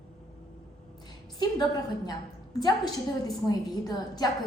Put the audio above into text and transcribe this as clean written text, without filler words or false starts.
Всім доброго дня! Дякую, що дивитесь мої відео. Дякую.